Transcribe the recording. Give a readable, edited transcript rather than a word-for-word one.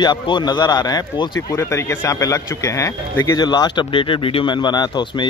आपको नजर आ रहे हैं, पोल्स भी पूरे तरीके से यहाँ पे लग चुके हैं। देखिए जो last updated video मैंने बनाया था उसमें।